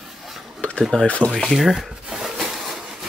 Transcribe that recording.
Put the knife over here.